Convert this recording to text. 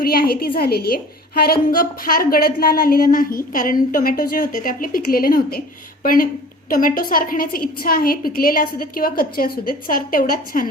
आहे ती झालेली आहे. हा रंग फार गडद लाल आलेला नाही, कारण टोमॅटो जे होते ते आपले पिकलेले नव्हते. पण टोमॅटो सार खाण्याची इच्छा आहे, पिकलेले असू देत किंवा कच्चे असू देत, सार तेवढाच छान.